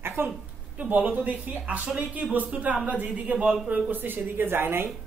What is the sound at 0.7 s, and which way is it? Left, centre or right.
A woman's voice, right.